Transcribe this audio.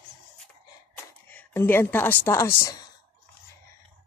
Hindi ang taas-taas.